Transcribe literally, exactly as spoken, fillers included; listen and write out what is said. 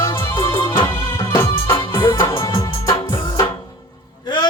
એ.